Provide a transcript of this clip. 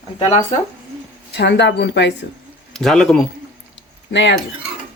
आणि त्याला असं छान दाबून पाहायचं. झालं का मग? नाही अजून.